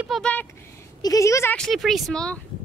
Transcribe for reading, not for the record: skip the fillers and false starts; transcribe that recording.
People back because he was actually pretty small.